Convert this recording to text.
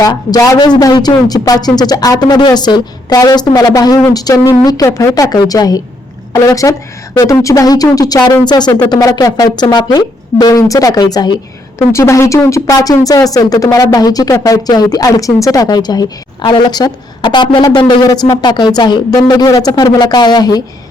ज्यावेळेस बाहीची उंची 5 इंचाच्या आतमध्ये असेल, त्यावेळेस तुम्हाला बाही उंचीच्या निम्मी कॅफाईट टाकायची आहे. आलं लक्षात? जर तुमची बाहीची उंची 4 इंच असेल तर तुम्हाला कॅफाईटचं माप हे 2 इंच टाकायचं आहे. तुमची बाहीची उंची 5 इंच असेल तर तुम्हाला बाहीची कॅफाईट जी आहे ती 2.5 इंच टाकायची आहे. आलं लक्षात? आता आपल्याला दंडघेराचं माप टाकायचं आहे. दंडघेराचा फॉर्म्युला काय आहे?